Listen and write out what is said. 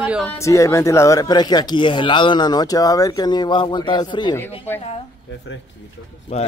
Sí, hay ventiladores, pero es que aquí es helado en la noche, vas a ver que ni vas a aguantar el frío. Qué fresquito.